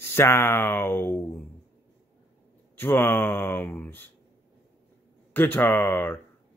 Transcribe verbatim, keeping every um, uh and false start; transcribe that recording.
Sound, drums, guitar.